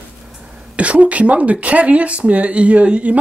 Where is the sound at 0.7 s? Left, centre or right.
Right.